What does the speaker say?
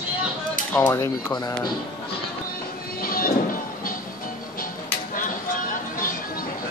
آماده می‌کنن.